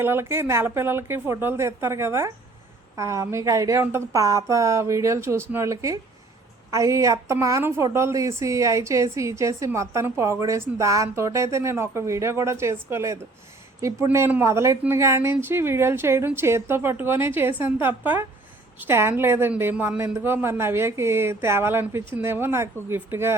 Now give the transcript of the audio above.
పిల్లలకి, నెల పిల్లలకి ఫోటోలు తీస్తారు కదా, మీకు ఐడియా ఉంటుంది పాత వీడియోలు చూసిన వాళ్ళకి. అవి అత్తమానం ఫోటోలు తీసి అవి చేసి ఇవి చేసి మొత్తాన్ని పోగొడేసింది. దాంతో అయితే నేను ఒక వీడియో కూడా చేసుకోలేదు. ఇప్పుడు నేను మొదలెట్టిన కాడి నుంచి వీడియోలు చేయడం చేతితో పట్టుకొనే చేశాను తప్ప స్టాండ్ లేదండి. మొన్న ఎందుకో మరి నవ్యకి తేవాలనిపించిందేమో, నాకు గిఫ్ట్గా.